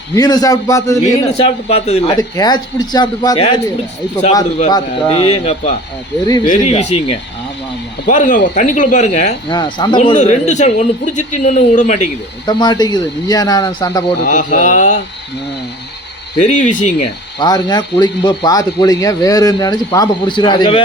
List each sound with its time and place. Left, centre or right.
0.1 s speech: centre
1.3 s speech: left
4.7 s a man's voice: left
10.0 s a man's voice: left
12.5 s speech: centre
14.3 s a man's voice: left
16.4 s speech: left
17.4 s speech: centre